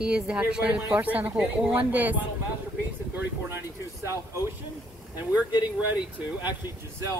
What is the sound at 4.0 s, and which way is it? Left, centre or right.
Speech, right.